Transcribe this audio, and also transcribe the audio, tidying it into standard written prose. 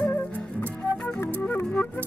(no speech)